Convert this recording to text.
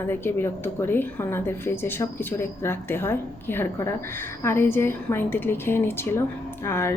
ওনাদেরকে বিরক্ত করি, ওনাদের ফ্রিজে সব কিছু রাখতে হয়, কি আর করা। আর এই যে মাইন তিতলি খেয়ে নিচ্ছিল। আর।